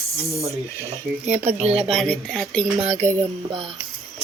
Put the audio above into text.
Yung maliit, malaki. Yan paglalaban at ating mga gagamba.